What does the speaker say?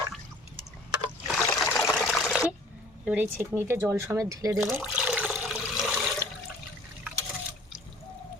এবার এই ছেঁকনিতে জল সমেত ঢেলে দেবো।